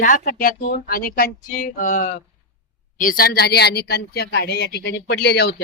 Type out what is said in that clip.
या खड्ड्यातून अनेकांची हेसाण झाली, अनेकांच्या गाड्या या ठिकाणी पडलेल्या होत्या.